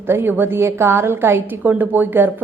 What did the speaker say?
യുവതിയെ കാറിൽ കയറ്റിക്കൊണ്ടുപോയി.